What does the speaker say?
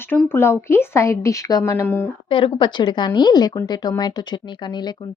mushroom పులావ్కి side డిష్గా మనము పెరుగు పచ్చడి కానీ, లేకుంటే టొమాటో చట్నీ కానీ, లేకుంటే